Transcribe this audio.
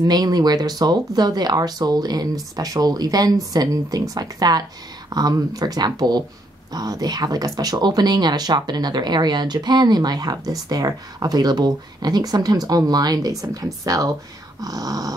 Mainly where they're sold, though they are sold in special events and things like that. For example, they have like a special opening at a shop in another area in Japan. They might have this there available. And I think sometimes online they sometimes sell.